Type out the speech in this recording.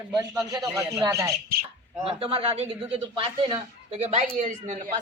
બંધ પંખે તો કશું ના થાય. મને તો મારા કાકે કીધું કે તું પાસ થઈ ને તો કે બાઈક લઈ આવીશ ને.